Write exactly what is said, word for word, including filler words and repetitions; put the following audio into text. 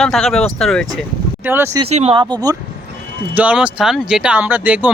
থাকার ব্যবস্থা রয়েছে। এটা হলো শ্রী শ্রী মহাপ্রভুর জন্মস্থান, যেটা আমরা দেখব।